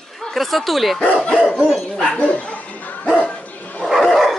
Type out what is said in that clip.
Красотули.